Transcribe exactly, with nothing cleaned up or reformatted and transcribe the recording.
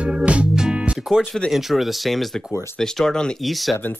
The chords for the intro are the same as the chorus. They start on the E seven,